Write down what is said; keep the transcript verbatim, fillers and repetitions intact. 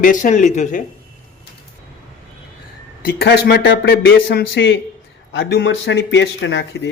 બેસન લીધું છે. તીખાશ માટે આપણે બે ચમચી આદુ મરચાંની પેસ્ટ નાખી દઈએ.